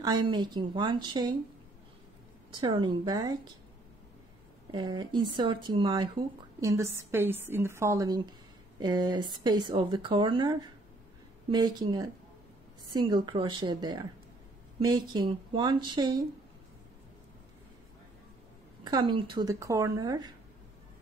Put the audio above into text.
I am making one chain, turning back, inserting my hook in the space in the following space of the corner, making a single crochet there, making one chain, coming to the corner.